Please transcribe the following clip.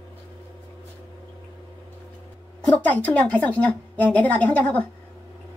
구독자 2,000명 달성 기념, 예, 레드라벨 한잔하고.